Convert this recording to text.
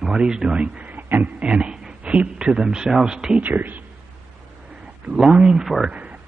What he's doing, and heap to themselves teachers, longing for.